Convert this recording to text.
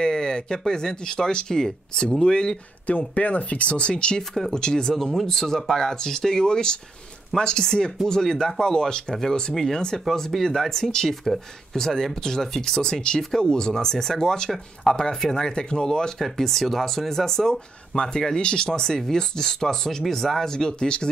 Que apresenta histórias que, segundo ele, têm um pé na ficção científica, utilizando muitos de seus aparatos exteriores, mas que se recusam a lidar com a lógica, a verossimilhança e a plausibilidade científica, que os adeptos da ficção científica usam. Na ciência gótica, a parafernália tecnológica e a pseudo-racionalização materialista estão a serviço de situações bizarras e grotescas.